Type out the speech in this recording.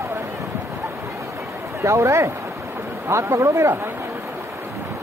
क्या हो रहा है? हाथ पकड़ो मेरा।